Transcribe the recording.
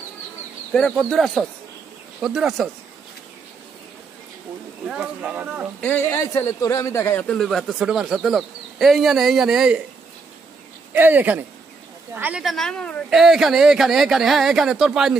তোরা কদ্দুর আসছস? কদ্দুর আসছস? এই এই ছেলে তোরে আমি দেখাই, এত লইব, এত ছোট মানুষ, এত লোক। এই জানে, এই জানে, এই এই এখানে, এখানে, এখানে, এখানে, হ্যাঁ এখানে, তোর পায়ের।